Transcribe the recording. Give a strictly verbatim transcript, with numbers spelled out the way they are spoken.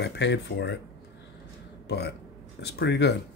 I paid for it, but it's pretty good.